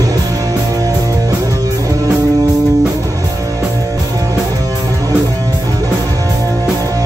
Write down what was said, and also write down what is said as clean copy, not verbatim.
(no speech)